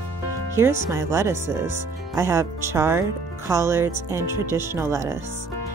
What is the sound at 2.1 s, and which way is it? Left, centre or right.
Speech, centre.